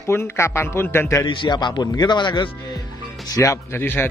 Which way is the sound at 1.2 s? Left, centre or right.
Left.